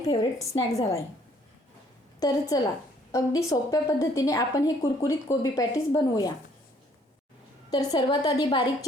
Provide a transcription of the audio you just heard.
Favourite snack झाला आहे. तर चला, अगदी सोप्या पद्धतीने आपण हे कुरकुरीत कोबी पॅटीस बनवूया. तर सर्वात आधी बारीक.